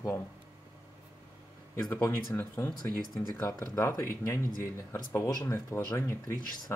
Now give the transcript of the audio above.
Из дополнительных функций есть индикатор даты и дня недели, расположенные в положении 3 часа.